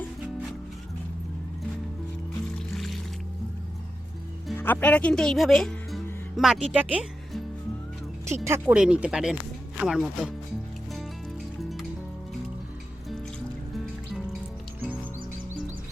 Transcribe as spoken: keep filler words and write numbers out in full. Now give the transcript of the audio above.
আপনারা কিন্তু এইভাবে মাটিটাকে ঠিকঠাক করে নিতে পারেন আমার মতো।